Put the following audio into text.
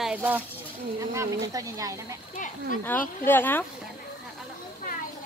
ได้บ่ งามๆ มีแต่ต้นใหญ่ๆ นะแม่ เอา เลือกเอา